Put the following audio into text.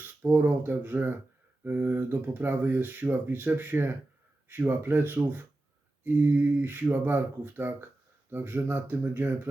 Sporo, także do poprawy jest siła w bicepsie, siła pleców i siła barków, tak. Także nad tym będziemy